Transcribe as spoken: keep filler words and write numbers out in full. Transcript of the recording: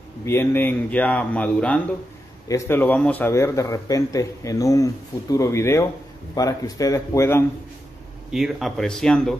Vienen ya madurando. Este lo vamos a ver de repente en un futuro video para que ustedes puedan ir apreciando.